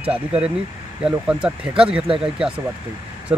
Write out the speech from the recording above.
अधिकाऱ्यांनी या लोकांचा ठेकाच घेतला आहे काय की असं वाटतंय.